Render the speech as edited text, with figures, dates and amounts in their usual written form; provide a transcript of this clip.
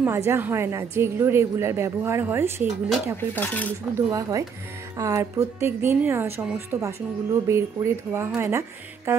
মাজা হয় না, যেগুলো রেগুলার ব্যবহার হয় সেইগুলোই ঠাকুরের বাসনগুলো শুধু ধোয়া হয়। আর প্রত্যেক দিন সমস্ত বাসনগুলো বের করে ধোয়া হয় না, কারণ।